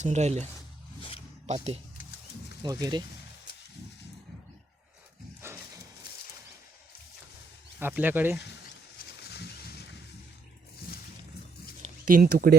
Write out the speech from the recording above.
राहिले पाते वगैरे. आपल्याकडे 3 तुकडे.